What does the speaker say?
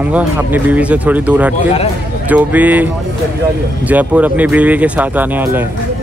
अपनी बीवी से थोड़ी दूर हट के, जो भी जयपुर अपनी बीवी के साथ आने वाला है।